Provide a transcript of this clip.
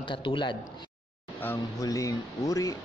Katulad. Ang huling uri.